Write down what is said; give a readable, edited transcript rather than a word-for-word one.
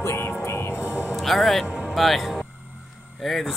Wave beam. Alright, bye. Hey, this